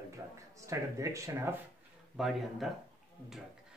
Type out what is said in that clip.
Drug. Study of the action of body on the drug.